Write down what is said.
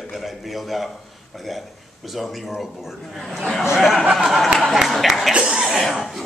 That I bailed out by that was on the oral board.